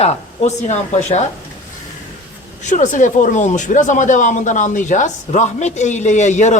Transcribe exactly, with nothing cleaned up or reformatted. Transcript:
O Sinan Paşa. Şurası deforme olmuş biraz ama devamından anlayacağız. Rahmet eyleye yara.